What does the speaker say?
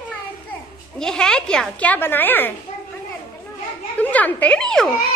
ये है क्या, क्या बनाया है? तुम जानते ही नहीं हो।